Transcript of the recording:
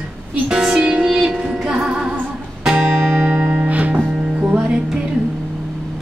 一部が壊れてる。